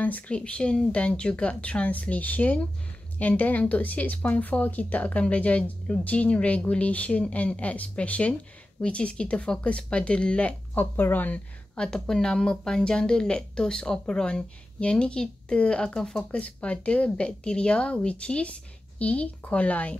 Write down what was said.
Transcription dan juga translation. And then untuk 6.4 kita akan belajar gene regulation and expression, which is kita fokus pada lac operon ataupun nama panjang dia lactose operon. Yang ni kita akan fokus pada bakteria, which is E. coli.